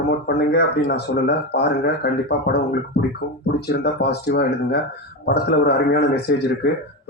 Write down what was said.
Promote பண்ணுங்க அப்படின்னு நான் சொல்லலை. பாருங்கள், கண்டிப்பாக படம் உங்களுக்கு பிடிக்கும். பிடிச்சிருந்தா பாசிட்டிவாக எழுதுங்க. படத்தில் ஒரு அருமையான மெசேஜ் இருக்குது.